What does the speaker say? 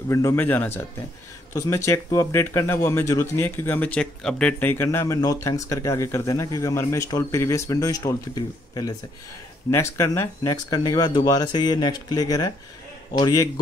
Window में जाना चाहते हैं। तो उसमें check to update करना है, वो हमें ज़रूरत नहीं है क्योंकि हमें चेक अपडेट नहीं करना है, हमें नो thanks करके आगे कर देना क्योंकि हमारे में install previous window install थी पहले से। नेक्स्ट करना है। नेक्स्ट करने के बाद दोबारा से ये नेक्स्ट के लिए कह रहा है और ये।